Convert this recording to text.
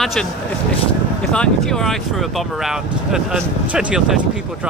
Imagine if you or I threw a bomb around and 20 or 30 people